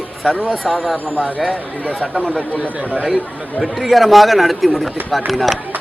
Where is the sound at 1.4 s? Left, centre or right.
Right.